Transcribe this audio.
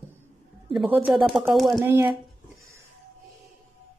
ये बहुत ज़्यादा पका हुआ नहीं है।